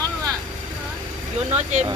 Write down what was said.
Yuav no ces.